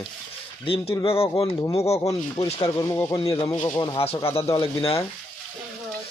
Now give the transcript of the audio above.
ডিম তুলবে কখন, ধুমু কখন, পরিষ্কার করবো কখন, নিয়ে যাবো কখন, হাঁসও কাদা দেওয়া লাগবি না।